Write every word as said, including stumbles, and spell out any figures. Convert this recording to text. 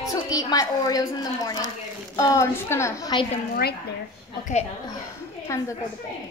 To eat my Oreos in the morning. Oh, I'm just gonna hide them right there. Okay, time to go to bed.